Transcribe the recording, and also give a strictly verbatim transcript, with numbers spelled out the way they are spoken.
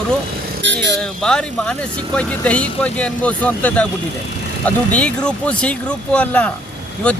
ಈ ಭಾರಿ ಮಾನಸಿಕವಾಗಿ, ದೈಹಿಕವಾಗಿ ಅನುಭವಿಸುವಂಥದ್ದಾಗ್ಬಿಟ್ಟಿದೆ. ಅದು D group, C group ಅಲ್ಲ ಇವತ್ತು.